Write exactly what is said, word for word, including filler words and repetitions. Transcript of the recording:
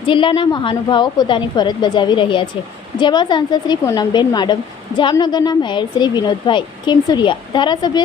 જિલ્લાના મહાનુભાવો પોતાની ફરજ બજાવી રહ્યા છે. જેમાં સાંસદ શ્રી પૂનમબેન માડમ, જામનગરના મેયર શ્રી વિનોદભાઈ ખીમસુરિયા, ધારાસભ્ય.